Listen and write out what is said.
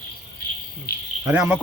കാരണം നമുക്ക്.